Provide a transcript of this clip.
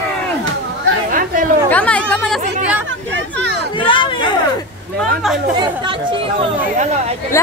Cama, ¿y cómo lo sintió? Levántelo. Está chivo.